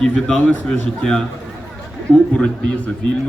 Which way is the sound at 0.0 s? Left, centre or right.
Centre.